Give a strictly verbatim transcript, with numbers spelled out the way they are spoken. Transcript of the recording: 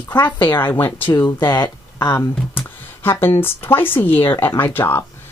Craft fair I went to that um, happens twice a year at my job.